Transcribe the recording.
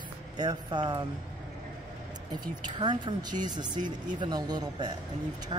If you've turned from Jesus even a little bit, and you've turned